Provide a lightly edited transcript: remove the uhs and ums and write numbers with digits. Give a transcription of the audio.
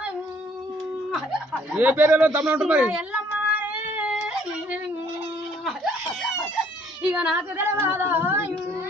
ఏ పేరులో తమ్ముడు అంటారు మరి? ఎల్లమ్మ ఇక నాకు తెలవాదా.